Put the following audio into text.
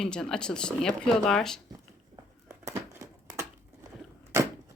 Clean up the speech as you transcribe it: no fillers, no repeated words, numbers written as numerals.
Oyuncağın açılışını yapıyorlar.